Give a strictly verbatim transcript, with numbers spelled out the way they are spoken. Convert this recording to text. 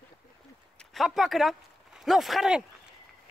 Ga pakken dan. Lof, ga erin.